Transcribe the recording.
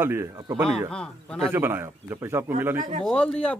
लिए आपका बन गया? हाँ, कैसे बनाया आप जब पैसा आपको मिला नहीं तो? बोल दिया।